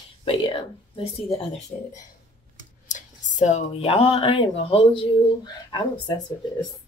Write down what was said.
But yeah, let's see the other fit. So y'all, I am gonna hold you. I'm obsessed with this.